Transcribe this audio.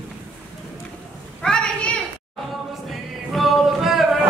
Private Hughes. I'm a steamroller, baby.